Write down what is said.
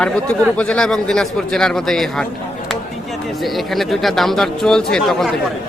পার্বতীপুর উপজেলা এবং দিনাজপুর জেলার মধ্যে এই হাট। যে এখানে দুইটা দাম দর চলছে তখন থেকে।